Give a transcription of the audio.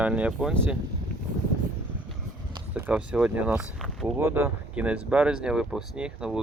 Японці. Така сьогодні у нас погода. Кінець березня, випав сніг на вулиці.